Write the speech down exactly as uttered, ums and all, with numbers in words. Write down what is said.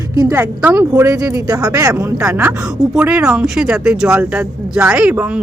কিন্তু একদম ভরে যে দিতে হবে এমনটা না, উপরের অংশে যাতে জলটা যায় এবং।